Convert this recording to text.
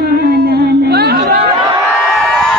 না না।